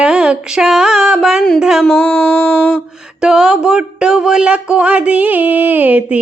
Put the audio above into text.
రక్షాబంధము తోబుట్టువులకు అది.